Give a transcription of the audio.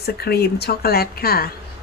ศครีมช็อกโกแลตค่ะ